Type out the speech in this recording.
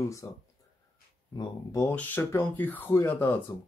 No, bo szczepionki chuja dadzą.